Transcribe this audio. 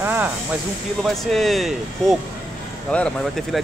Ah, mas 1 quilo vai ser pouco. Galera, mas vai ter filé.